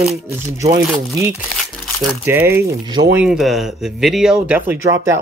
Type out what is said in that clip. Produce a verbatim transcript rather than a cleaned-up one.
Is enjoying their week, their day, enjoying the, the video. Definitely drop that.